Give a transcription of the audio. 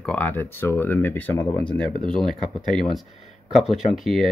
got added, so there may be some other ones in there, but there was only a couple of tiny ones. A couple of chunky